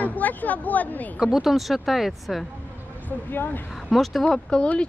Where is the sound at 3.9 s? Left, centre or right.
Centre.